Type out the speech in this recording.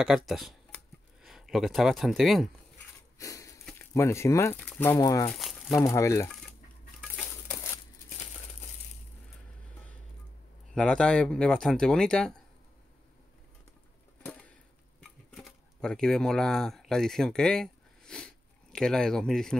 Cartas, lo que está bastante bien. Bueno, y sin más, vamos a verla. La lata es bastante bonita. Por aquí vemos la edición que es la de 2019.